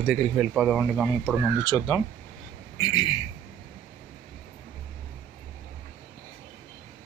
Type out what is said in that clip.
దగ్గరికి వెళ్ళిపోదామండి మనం ఇప్పుడు ముందు చూద్దాం.